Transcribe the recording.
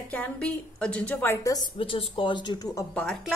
There can be a gingivitis which is caused due to a bar.